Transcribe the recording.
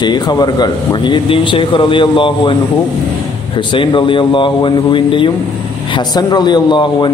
ഷെയ്ഖ് അവർകൾ മുഹിയുദ്ദീൻ ഷെയ്ഖ് റളിയല്ലാഹു അൻഹു ഹുസൈൻ റളിയല്ലാഹു അൻഹുവിന്റെയും ഹസൻ റളിയല്ലാഹു.